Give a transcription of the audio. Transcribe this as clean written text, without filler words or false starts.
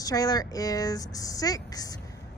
Trailer is 6.